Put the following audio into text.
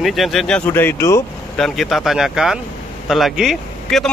Ini gensetnya sudah hidup dan kita tanyakan ntar lagi. Oke.